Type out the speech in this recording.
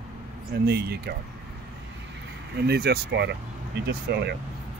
And there you go. And there's our spider. He just fell out.